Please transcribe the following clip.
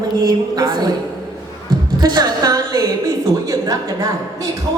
มันยิ้มไม่สวย ขนาดตาเหล่ไม่สวยยังรักกันได้ นี่เขา